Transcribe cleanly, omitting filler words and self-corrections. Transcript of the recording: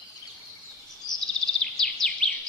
(no speech)